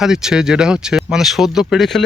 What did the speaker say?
দিচ্ছে, যেটা হচ্ছে মানে সদ্য পেড়ে খেলে।